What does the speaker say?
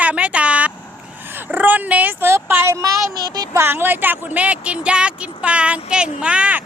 จ้าแม่จ๋า รุ่นนี้ซื้อไปไม่มีผิดหวังเลยจ้าคุณแม่กินหญ้ากินฟางเก่งมาก